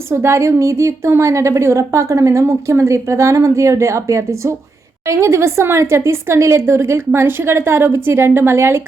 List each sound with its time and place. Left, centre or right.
0.1 s a woman's voice: right